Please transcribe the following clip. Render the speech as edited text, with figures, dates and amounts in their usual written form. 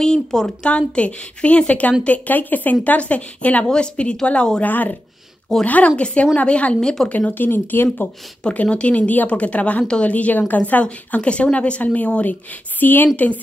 Importante. Fíjense que hay que sentarse en la voz espiritual a orar. Orar aunque sea una vez al mes, porque no tienen tiempo, porque no tienen día, porque trabajan todo el día y llegan cansados. Aunque sea una vez al mes, oren. Siéntense.